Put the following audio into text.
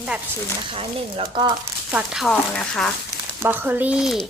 แบบชิ้นนะคะ1แล้วก็ฟักทองนะคะบรอกโคลี